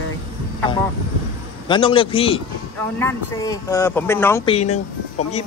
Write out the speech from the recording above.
ถ้าบอก งั้นต้องเรียกพี่ เอานั่นสิ เออผมเป็นน้องปีนึงผม